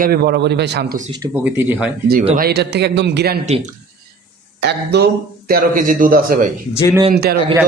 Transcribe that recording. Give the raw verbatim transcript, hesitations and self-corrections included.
গাভী বরাবরই ভাই শান্তশিষ্ট প্রকৃতিরই হয়। জি ভাই। তো ভাই এটার থেকে একদম গ্যারান্টি? একদম তেরো কেজি দুধ আছে ভাই। জেনুইন তেরো। একদম।